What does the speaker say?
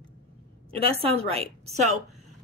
That sounds right. So